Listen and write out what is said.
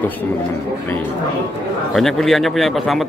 Terus teman-teman, nih banyak pilihannya punya Pak Slamet.